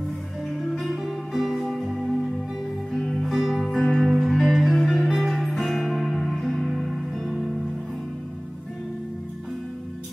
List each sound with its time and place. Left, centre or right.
0.7 s music: centre